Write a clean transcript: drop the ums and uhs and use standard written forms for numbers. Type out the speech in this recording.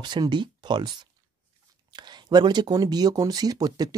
Option D false. এবার বলেছে কোণ বি ও কোণ সি প্রত্যেকটি।